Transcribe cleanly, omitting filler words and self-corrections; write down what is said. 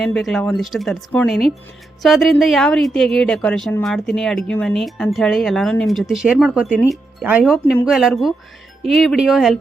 ಬೇಕಲ್ಲ ಒಂದಿಷ್ಟು ತರಿಸ್ಕೊಂಡೀನಿ. ಸೊ ಅದರಿಂದ ಯಾವ ರೀತಿಯಾಗಿ ಡೆಕೋರೇಷನ್ ಮಾಡ್ತೀನಿ ಅಡುಗೆ ಮನೆ ಅಂಥೇಳಿ ಎಲ್ಲನೂ ನಿಮ್ಮ ಜೊತೆ ಶೇರ್ ಮಾಡ್ಕೋತೀನಿ. I hope ನಿಮಗೂ ಎಲ್ಲರಿಗೂ ಈ ವಿಡಿಯೋ ಹೆಲ್ಪ್.